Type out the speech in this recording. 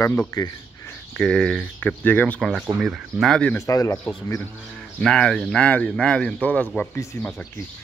Que lleguemos con la comida. Nadie está de latoso, miren. Nadie, nadie, nadie. Todas guapísimas aquí.